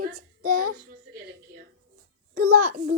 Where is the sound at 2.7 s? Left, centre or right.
Right.